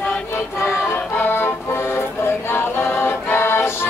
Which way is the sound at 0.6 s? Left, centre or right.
Left.